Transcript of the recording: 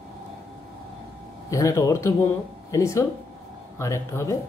এখানে একটা অর্থব্রোমো অ্যানিসল আর একটা হবে।